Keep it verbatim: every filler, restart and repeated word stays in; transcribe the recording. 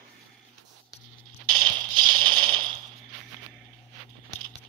(no speech)